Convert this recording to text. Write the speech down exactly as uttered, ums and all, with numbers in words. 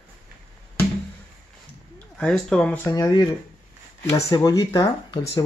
A esto vamos a añadir la cebollita, el cebollita.